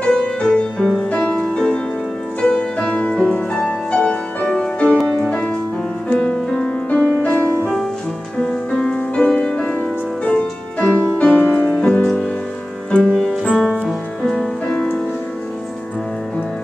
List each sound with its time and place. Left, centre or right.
0.0 s music: centre
8.4 s music: centre
12.9 s music: centre